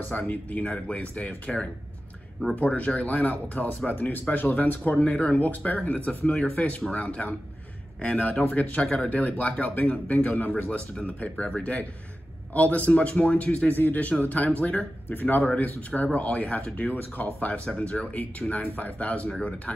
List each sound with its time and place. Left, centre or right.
0.3 s speech: left
2.5 s speech: left
15.0 s speech: left
15.4 s speech: left